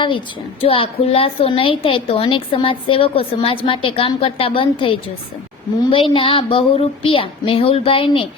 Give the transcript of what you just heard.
આવી છે. જો આ ખુલાસો નહીં થાય તો અનેક સમાજસેવકો સમાજ માટે કામ કરતા બંધ થઈ જશે. મુંબઈના આ બહુરૂપિયા મેહુલભાઈને.